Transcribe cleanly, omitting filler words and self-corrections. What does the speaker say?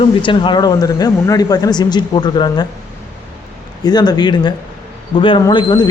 Kitchen ஹாலோட வந்துடுங்க. முன்னாடி பார்த்தீங்கன்னா சிம் ஷீட் போட்டிருக்கிறாங்க. இது அந்த வீடுங்க. குபேர மூலைக்கு வந்து.